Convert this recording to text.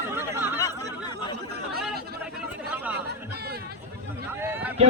কেউ।